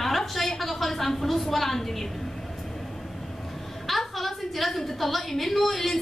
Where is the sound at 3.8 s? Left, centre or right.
Centre.